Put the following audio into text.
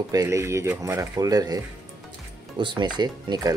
पहले ये जो हमारा होल्डर है उसमें से निकाल।